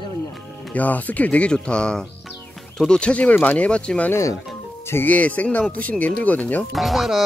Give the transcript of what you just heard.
야, 스킬 되게 좋다. 저도 채집을 많이 해봤지만은 되게 생나무 부시는 게 힘들거든요. 우리나라.